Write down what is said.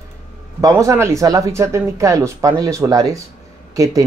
Vamos a analizar la ficha técnica de los paneles solares que